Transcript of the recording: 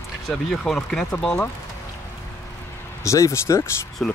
Ze hebben hier gewoon nog knetterballen. 7 stuks. Zullen.